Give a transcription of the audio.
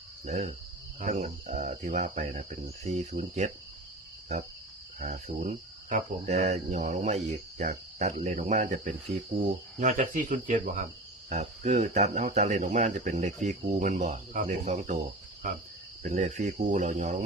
เด้อ ครับ ทั้ง ผม ที่ว่าไปนะเป็น 407 ครับ 50 ครับผม แต่หย่อลงมาอีกจากตัดเลนออกมาจะเป็น4คู่ ย่อจาก407บ่ครับ ครับ คือตัดเอาตัดเลนออกมาจะเป็นเลข4คู่มันบ่ ครับ เลขสองตัว ครับ เป็นเลข4คู่เราหย่อลง